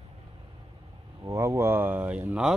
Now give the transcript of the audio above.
وهو النهار.